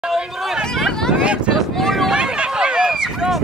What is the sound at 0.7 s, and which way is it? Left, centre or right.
Vehicle, centre.